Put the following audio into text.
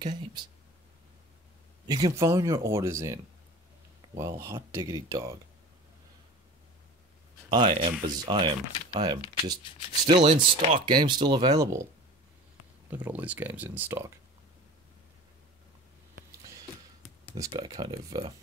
Games. You can phone your orders in. Well, hot diggity dog. I am just still in stock. Games still available. Look at all these games in stock. This guy kind of